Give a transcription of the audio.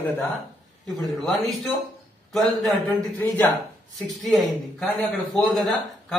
కదా. ఇప్పుడు 1 is to 12 23 జా 60 అయింది, కానీ అక్కడ 4 కదా.